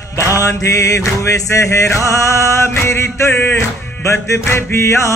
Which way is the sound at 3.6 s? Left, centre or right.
Left.